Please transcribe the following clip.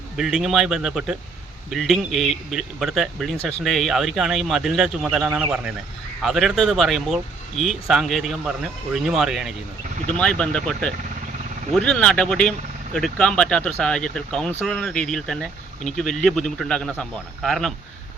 ബിൽഡിങ്ങുമായി ബന്ധപ്പെട്ട് ബിൽഡിംഗ് ഇവിടുത്തെ ബിൽഡിംഗ് സെക്ഷന്റെ അവർക്കാണ് ഈ മതിലിന്റെ ചുമതല എന്നാണ് പറഞ്ഞത്. അവരുടെ അടുത്ത് ഇത് പറയുമ്പോൾ ഈ സാങ്കേതികം പറഞ്ഞ് ഒഴിഞ്ഞു മാറുകയാണ് ചെയ്യുന്നത്. ഇതുമായി ബന്ധപ്പെട്ട് ഒരു നടപടിയും എടുക്കാൻ പറ്റാത്തൊരു സാഹചര്യത്തിൽ കൗൺസിലർ എന്ന രീതിയിൽ തന്നെ എനിക്ക് വലിയ ബുദ്ധിമുട്ടുണ്ടാക്കുന്ന സംഭവമാണ്. കാരണം